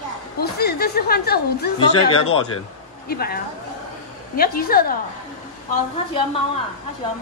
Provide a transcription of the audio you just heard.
不是，这是换这5只手表。你现在给他多少钱？ 100啊！你要橘色的哦。哦，他喜欢猫啊，他喜欢。